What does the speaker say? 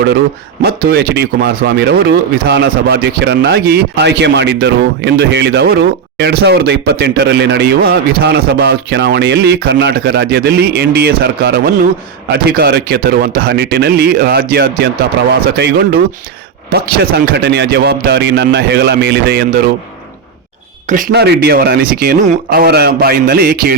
ಗೌಡರು ಮತ್ತು HD ಕುಮಾರಸ್ವಾಮಿರವರು ವಿಧಾನಸಭಾಧ್ಯಕ್ಷರನ್ನಾಗಿ ಆಯ್ಕೆ ಮಾಡಿದ್ದರು ಎಂದು ಹೇಳಿದ ಅವರು, 2028ರಲ್ಲಿ ನಡೆಯುವ ವಿಧಾನಸಭಾ ಚುನಾವಣೆಯಲ್ಲಿ ಕರ್ನಾಟಕ ರಾಜ್ಯದಲ್ಲಿ ಎನ್ಡಿಎ ಸರ್ಕಾರವನ್ನು ಅಧಿಕಾರಕ್ಕೆ ತರುವಂತಹ ನಿಟ್ಟಿನಲ್ಲಿ ರಾಜ್ಯಾದ್ಯಂತ ಪ್ರವಾಸ ಕೈಗೊಂಡು ಪಕ್ಷ ಸಂಘಟನೆಯ ಜವಾಬ್ದಾರಿ ನನ್ನ ಹೆಗಲ ಮೇಲಿದೆ ಎಂದರು. ಕೃಷ್ಣಾರೆಡ್ಡಿ ಅವರ ಅನಿಸಿಕೆಯನ್ನು ಅವರ ಬಾಯಿಂದಲೇ ಕೇಳಿ.